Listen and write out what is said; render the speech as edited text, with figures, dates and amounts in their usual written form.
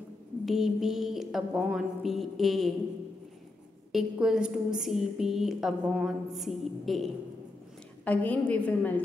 DB upon BA equals to CB upon CA. Again we will